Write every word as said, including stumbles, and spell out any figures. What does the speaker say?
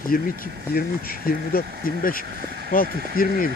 yirmi iki, yirmi üç, yirmi dört, yirmi beş, yirmi altı, yirmi yedi.